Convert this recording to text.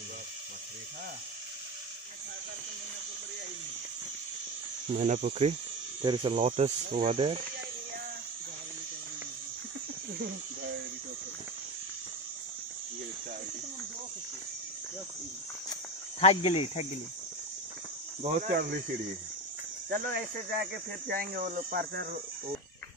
Maina Pukhri. There is a lotus over there. थक गेली, थक गेली। बहुत चढ़ ली सीढ़ी। चलो, ऐसे जाके फिर जाएंगे वो लोग पार्टनर।